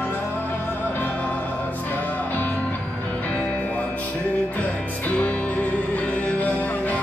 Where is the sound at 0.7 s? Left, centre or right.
Left.